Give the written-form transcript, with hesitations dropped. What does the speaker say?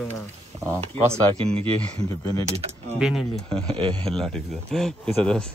Cross fire किन्ने कि Benelli? Benelli. ए ल ठिक छ। के छ दोस्त?